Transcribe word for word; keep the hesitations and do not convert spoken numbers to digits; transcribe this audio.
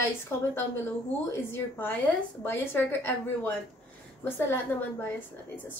Guys, comment down below who is your bias. Bias wrecker, everyone. Basta lahat naman bias natin sa